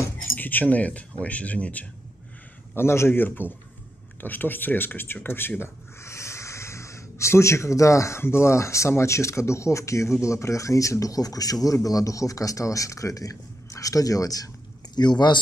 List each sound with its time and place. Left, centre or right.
0.4 s a man's voice: left
2.7 s a man's voice: left
15.0 s speech: left